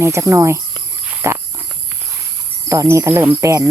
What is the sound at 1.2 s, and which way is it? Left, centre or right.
Cricket, right.